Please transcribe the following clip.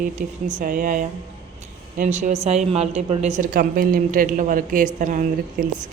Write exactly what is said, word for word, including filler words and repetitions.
Tiffins అయ్యాయా? నేను Shivasai multi producer company లిమిటెడ్లో work చేస్తానని అందరికీ తెలుసు.